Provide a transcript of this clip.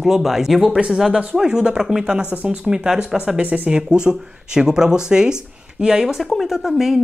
Globais. E eu vou precisar da sua ajuda para comentar na seção dos comentários para saber se esse recurso chegou para vocês. E aí você comenta também,